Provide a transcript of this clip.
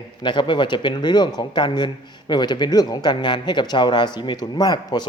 นะครับไม่ว่าจะเป็นเรื่องของการเงิน ไม่ว่าจะเป็นเรื่องของการงานให้กับชาวราศีเมถุนมากพอส